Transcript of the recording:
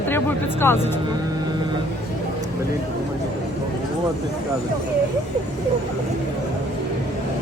Требую підсказочку. Блін, у мене вот підсказочка.